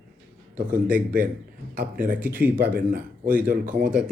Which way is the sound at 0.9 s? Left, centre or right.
Right.